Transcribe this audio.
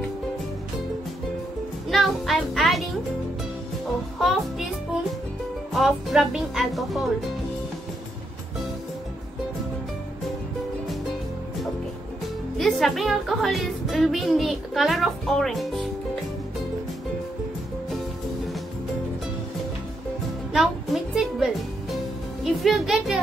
Now I am adding a half teaspoon of rubbing alcohol. Okay. This rubbing alcohol will be in the color of orange. Now mix it well. If you get